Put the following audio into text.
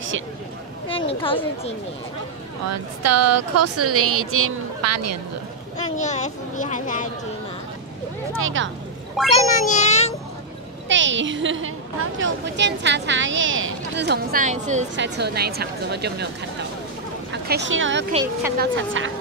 现。那你 cos 几年？我的 cos 龄已经8年了。那你有 FB 还是 IG 吗？这个。赛马娘。对，好久不见查查耶！自从上一次赛车那一场之后就没有看到了，好开心哦，又可以看到查查。